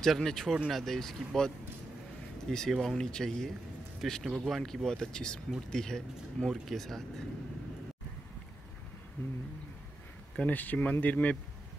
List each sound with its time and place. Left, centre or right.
0.0 s speech: centre
2.5 s speech: centre
10.3 s speech: centre